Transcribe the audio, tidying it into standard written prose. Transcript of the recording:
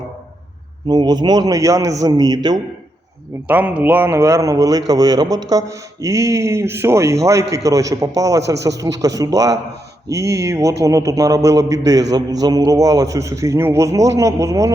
Ну, возможно, я не замітив. Там була, наверно, велика выработка. І все, і гайки, короче, попала ця вся стружка сюди. І от воно тут наробило біди, замурувало цю всю фігню. Возможно.